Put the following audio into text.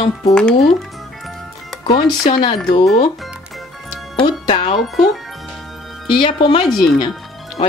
Shampoo, condicionador, o talco e a pomadinha.